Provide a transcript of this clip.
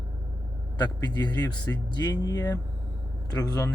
Так, підігрів сидіння, трьохзонний.